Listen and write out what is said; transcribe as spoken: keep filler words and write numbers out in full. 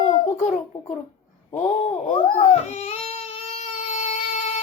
포크로, 포크로. 오, 오.